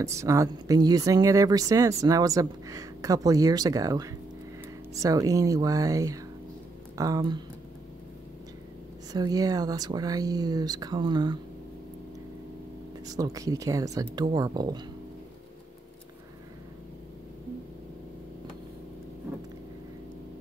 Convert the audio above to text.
I've been using it ever since, and that was a couple years ago. So anyway, so yeah, that's what I use, Kona. This little kitty cat is adorable.